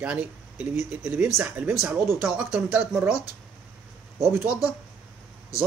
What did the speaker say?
يعني اللي بيمسح العضو بتاعه أكتر من 3 مرات وهو بيتوضى.